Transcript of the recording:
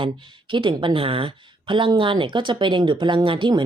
คิดถึงปัญหา พลังงานเนี่ยก็จะไปดึงดูดพลังงานที่เหมือน